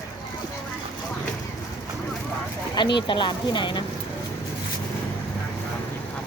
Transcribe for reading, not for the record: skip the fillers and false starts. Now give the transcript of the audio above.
อันนี้ตลาดที่ไหนนะ?